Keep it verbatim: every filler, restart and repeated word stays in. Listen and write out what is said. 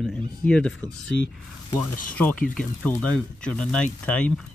In here, difficult to see. A lot of the straw keeps getting pulled out during the night time.